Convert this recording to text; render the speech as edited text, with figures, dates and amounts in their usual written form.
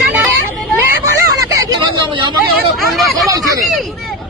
মেয়ে বলে ওনাকে আমাকে ওরা পরিবার সবাই ছেড়ে।